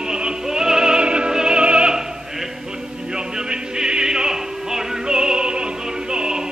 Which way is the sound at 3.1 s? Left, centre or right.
Centre.